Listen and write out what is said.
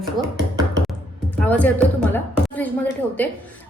आवाज येतोय तुम्हाला? फ्रीजमध्ये ठेवते.